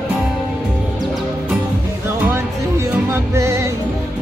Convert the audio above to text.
Be the one to heal my pain.